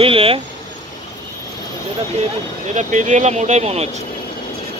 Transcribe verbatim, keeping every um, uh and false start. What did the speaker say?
বুঝলে, যেটা পেরিয়ে যেটা পেরিয়ে এলাম ওটাই মনে হচ্ছে।